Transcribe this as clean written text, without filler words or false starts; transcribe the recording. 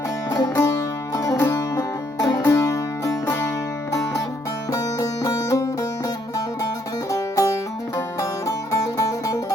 (no speech)